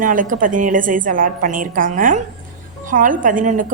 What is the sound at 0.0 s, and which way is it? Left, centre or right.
A woman's voice, right.